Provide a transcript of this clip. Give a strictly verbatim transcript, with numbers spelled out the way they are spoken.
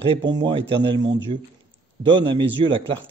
Réponds-moi, Éternel mon Dieu. Donne à mes yeux la clarté.